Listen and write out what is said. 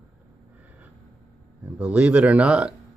And believe it or not,